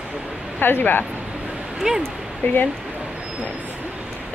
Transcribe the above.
How's your bath? Good. Pretty good? Nice.